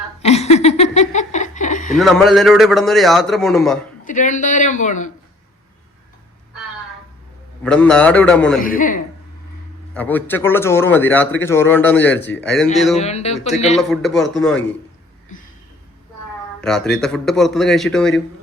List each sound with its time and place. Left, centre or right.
0.2 s laughter: centre
0.5 s a sound: centre
2.0 s a man's voice: centre
4.0 s a man's voice: left
7.6 s a man's voice: centre
8.6 s a man's voice: left
9.9 s a man's voice: centre
13.0 s a man's voice: centre
13.7 s a man's voice: centre
16.6 s a man's voice: centre